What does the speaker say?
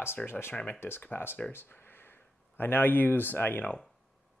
Capacitors are ceramic disc capacitors. I now use,